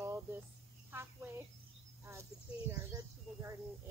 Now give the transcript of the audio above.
This pathway between our vegetable garden.